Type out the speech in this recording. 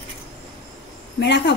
மிளகாய்.